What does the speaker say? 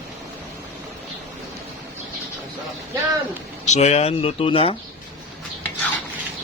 Ang sarap yan! So ayan, luto na.